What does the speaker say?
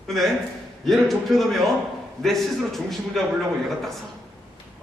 근데 얘를 좁혀놓으면 내 스스로 중심을 잡으려고 얘가 딱 서.